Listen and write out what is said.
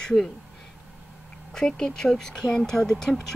True. Cricket chirps can tell the temperature.